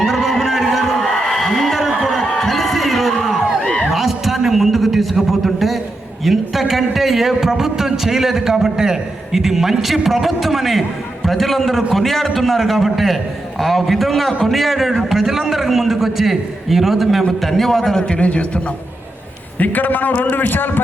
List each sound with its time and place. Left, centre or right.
0.0 s a sound: centre
6.2 s a man's voice: centre
18.2 s a man's voice: left